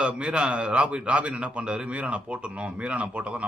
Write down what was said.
Robin என்ன பண்றாரு, மீரானை போட்டுடணும், மீரானை போட்டாதான்.